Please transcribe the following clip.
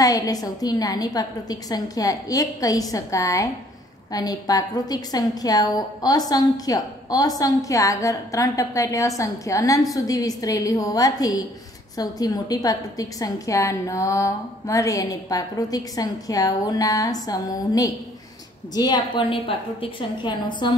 એટલે સૌથી નાની પ્રાકૃતિક સંખ્યા 1 કહી શકાય. અને પ્રાકૃતિક સંખ્યાઓ અસંખ્ય, અસંખ્ય આગળ ત્રણ ટપકા એટલે અસંખ્ય, અનંત સુધી વિસ્તરેલી હોવાથી સૌથી મોટી પ્રાકૃતિક સંખ્યા ન મળે. અને પ્રાકૃતિક સંખ્યાઓના સમૂહને, જે આપણને પ્રાકૃતિક સંખ્યાનો સમૂહ.